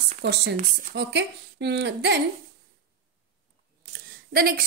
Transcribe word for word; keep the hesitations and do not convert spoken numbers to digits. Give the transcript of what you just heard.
Questions. Okay, then the next.